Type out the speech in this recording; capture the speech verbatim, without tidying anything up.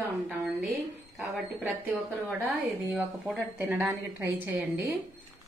ఉంటామండి. కాబట్టి ప్రతి ఒక్కరు కూడా ఇది ఒక పూట తినడానికి ట్రై చేయండి.